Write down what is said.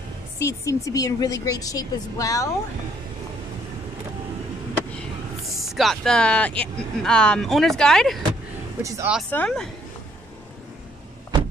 Seats seem to be in really great shape as well. It's got the owner's guide, which is awesome.